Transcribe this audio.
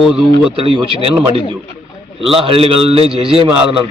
ಅಂತೇಳಿ ಯೋಚನೆಯನ್ನು ಮಾಡಿದ್ದೆವು. ಎಲ್ಲ ಹಳ್ಳಿಗಳಲ್ಲಿ JJM ಆದ ನಂತರ.